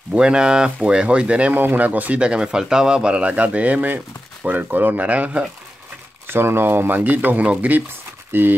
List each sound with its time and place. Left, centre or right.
0.1 s speech: centre
1.5 s speech: right
1.8 s speech: right
6.2 s speech: right
7.0 s speech: right
8.3 s speech: right